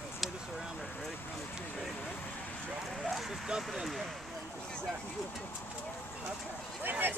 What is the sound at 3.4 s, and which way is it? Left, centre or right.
Speech, centre.